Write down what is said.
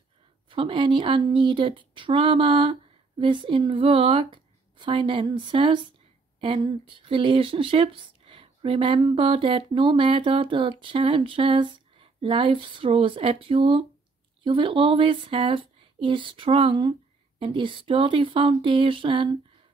from any unneeded drama within work, finances, and relationships. Remember that no matter the challenges life throws at you, you will always have a strong and a sturdy foundation.